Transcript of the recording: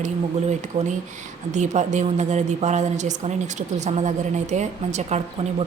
ముగ్గులు పెట్టుకొని దేవుని దగ్గర దీపారాధన చేసుకొని నెక్స్ట్ తులసమ్మ దగ్గరనైతే మంచిగా కడుక్కొని.